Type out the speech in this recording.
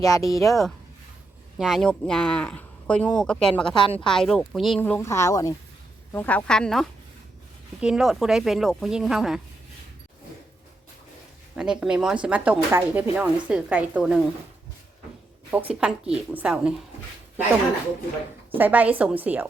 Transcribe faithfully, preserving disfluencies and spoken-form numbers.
ยาดีเด้อ ยาหยบยาคอยงูกับแกนมากระทันพายลูกผู้หญิงลุงขาวอ่ะนี่ ลุงขาวคันเนาะ กินโลดผู้ใดเป็นโรคผู้หญิงเฮานะ วันนี้ก็แม่มอนสิมาต้มไก่เด้อพี่น้องนี่ซื้อไก่ตัวหนึ่ง หกสิบพันกีบมื้อเช้านี่ ต้ม ใส่ใบสมเสี่ยว